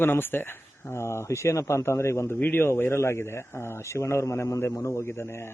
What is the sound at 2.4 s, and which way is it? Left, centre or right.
A man's voice, left.